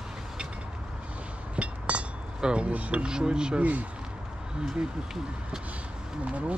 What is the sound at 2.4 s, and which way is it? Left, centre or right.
Speech, right.